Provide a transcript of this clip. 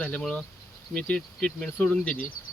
झाल्यामुळं मी ती ट्रीटमेंट सोडून दिली.